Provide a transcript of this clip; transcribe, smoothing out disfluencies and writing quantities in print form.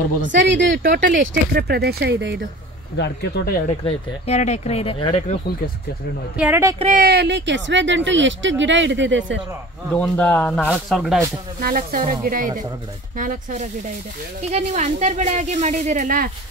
Sir, ಇದು total ಎಷ್ಟು ಎಕರೆ ಪ್ರದೇಶ ಇದೆ ಇದು? ಇದು ಅಡಿಕೆ ತೋಟ 2 ಎಕರೆ ಐತೆ. 2 ಎಕರೆ ಇದೆ. 2 ಎಕರೆ ಫುಲ್ ಕೆಸರಿನ ಐತೆ. 2 ಎಕರೆಯಲ್ಲಿ ಕೆಸುವೆ ದಂಟು ಎಷ್ಟು ಗಿಡ ಹಿಡಿದಿದೆ ಸರ್? ಇದು ಒಂದು 4000 ಗಿಡ ಐತೆ. 4000 ಗಿಡ ಇದೆ. 4000 ಗಿಡ ಐತೆ. 4000 ಗಿಡ ಇದೆ. ಈಗ ನೀವು ಅಂತರ್ ಬೆಳೆಯಾಗಿ ಮಾಡಿದಿರಲ್ಲ,